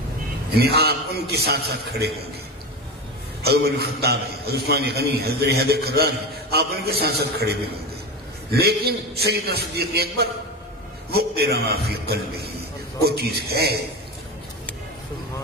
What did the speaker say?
यानी आप उनके साथ साथ खड़े होंगे। हज़रत उमर बिन खत्ताब है, हज़रत उस्मान गनी, हज़रत हैदर कर्रार है, आप उनके साथ साथ खड़े भी होंगे। लेकिन सय्यदना सिद्दीक़ अकबर वक़िर मा फ़ी क़ल्बिही, कोई चीज़ है।